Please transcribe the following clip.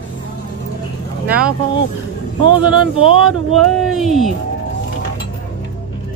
Now Frozen on Broadway.